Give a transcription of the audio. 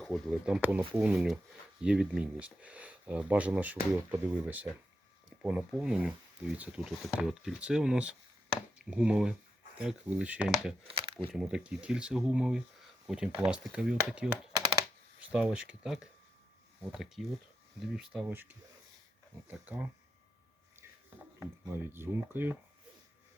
Ходили. Там по наповненню є відмінність. Бажано, щоб ви от подивилися по наповненню. Дивіться, тут отаке от кільце у нас гумове, так, величеньке. Потім отакі кільця гумові, потім пластикові отакі от вставочки, так. Отакі от дві вставочки. Отака. Тут навіть з гумкою.